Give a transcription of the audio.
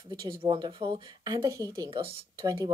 which is wonderful, and the heating of 21